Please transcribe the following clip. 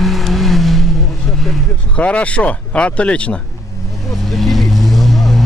Хорошо, отлично.